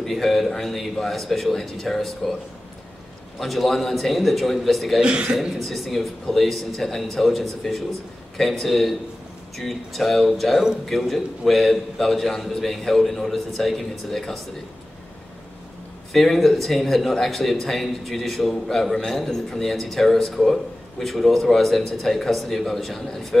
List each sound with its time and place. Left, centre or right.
0.0 s speech: centre
3.3 s speech: centre
5.0 s speech: right
5.6 s speech: centre
16.1 s speech: centre